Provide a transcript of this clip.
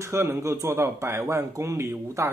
车能够做到100万公里无大。